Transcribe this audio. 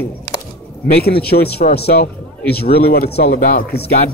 Making the choice for ourselves is really what it's all about, because God